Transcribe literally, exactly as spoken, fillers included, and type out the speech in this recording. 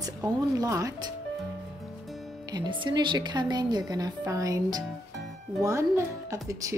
Its own lot. And as soon as you come in, you're gonna find one of the two.